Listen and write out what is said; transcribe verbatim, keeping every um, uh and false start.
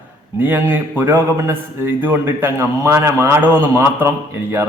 നീ അങ്ങ് പുരോഗമന സ് ഇതുകൊണ്ടിട്ട് അങ്ങ് അമ്മാനമാടോന്ന് മാത്രം എനിക്ക്.